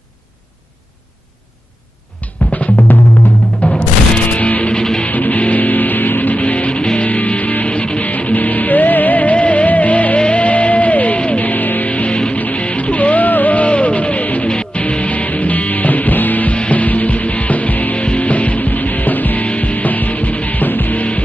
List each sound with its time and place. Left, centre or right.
2.2 s drum: left
3.6 s music: left
4.7 s music: left
5.0 s music: left
7.1 s music: left
8.1 s music: left
14.5 s music: left
14.8 s music: left
16.5 s music: left
19.4 s music: left